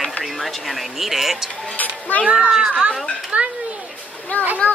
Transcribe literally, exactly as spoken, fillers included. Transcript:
Pretty much, and I need it. My You want juice, Coco? Mommy. No, no.